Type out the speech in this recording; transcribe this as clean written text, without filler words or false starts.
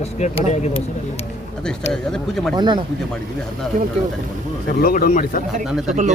ಅದೇ ಪೂಜೆ ಮಾಡಿದ್ದೀವಿ. 16, 17ನೇ ತಾರೀಕುವರೆಗೂ. Sir, logo down ಮಾಡಿ ಸರ್. 16ನೇ ತಾರೀಕು.